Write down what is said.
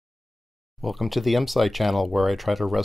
Welcome to the EmSci channel, where I try to